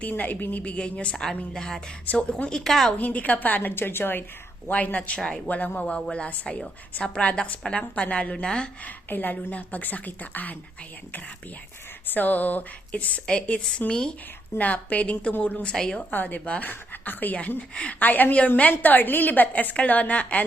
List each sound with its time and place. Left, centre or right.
0.0 s a woman's voice: left
0.6 s speech: left
1.1 s a woman's voice: centre
3.0 s a woman's voice: left
3.8 s a woman's voice: left
4.7 s speech: left
5.5 s speech: left
9.0 s a woman's voice: left
12.1 s a woman's voice: left; by 14.1 s centre
14.6 s a woman's voice: left
15.7 s a woman's voice: centre
16.1 s a woman's voice: left
18.0 s a woman's voice: left